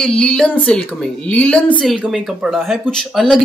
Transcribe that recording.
Linen silk में कपड़ा है, कुछ अलग।